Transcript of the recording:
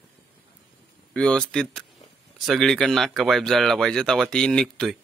व्यवस्थित सगळीकडनं अख्खा पाईप जळला पाहिजे तेव्हा ती निघतोय.